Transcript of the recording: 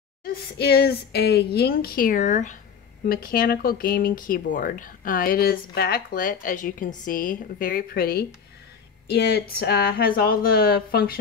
This is a Yinkeer mechanical gaming keyboard. It is backlit, as you can see, very pretty. It has all the